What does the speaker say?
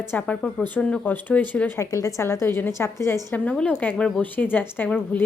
চাপার পর প্রচণ্ড কষ্ট হয়েছিল সাইকেলটা চালাতে, ওই জন্য চাপতে চাইছিলাম না বলে ওকে একবার বসিয়ে জাস্ট একবার ভুলিয়ে।